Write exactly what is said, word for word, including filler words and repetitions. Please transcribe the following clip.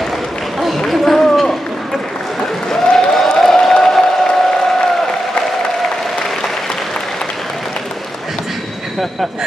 아, 감사합니다.